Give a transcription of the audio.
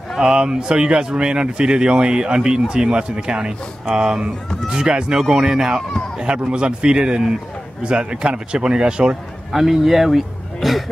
So you guys remain undefeated, the only unbeaten team left in the county. Did you guys know going in how Hebron was undefeated, and was that kind of a chip on your guys' shoulder? I mean, yeah, we.